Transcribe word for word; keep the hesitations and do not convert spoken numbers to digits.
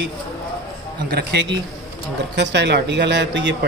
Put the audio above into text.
अंगरखे की, अंगरखा style article है। तो ये।